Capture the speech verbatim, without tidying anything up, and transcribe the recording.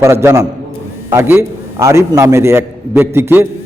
জানান, আগে আরিফ নামের এক ব্যক্তিকে।